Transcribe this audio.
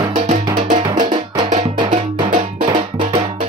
(no speech)